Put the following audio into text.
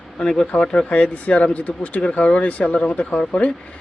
অনেকবার খাবার টাবার খাইয়ে দিছি। আর আমি যেহেতু পুষ্টিকর খাবার বানিয়েছি, আল্লাহর রহমতে খাওয়ার পরে।